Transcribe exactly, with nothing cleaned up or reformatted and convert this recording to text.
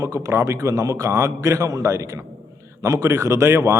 നമുക്ക് പ്രാപിക്കുവാൻ നമുക്ക് ആഗ്രഹമുണ്ടായിരിക്കണം. നമുക്കൊരു ഹൃദയ.